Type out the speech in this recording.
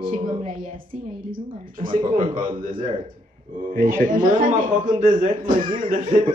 Chega uma mulher e é assim, aí eles não gostam. Tipo uma Coca-Cola do deserto. Mano, uma coca no deserto, imagina, deve ser.